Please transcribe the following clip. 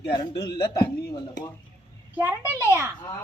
கரண்டும் இல்ல, தண்ணியும் வரல போ. கரண்ட் இல்லையா?